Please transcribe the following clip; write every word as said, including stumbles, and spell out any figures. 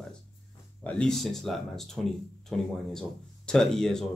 At least since like man's twenty, twenty-one years old, thirty years old.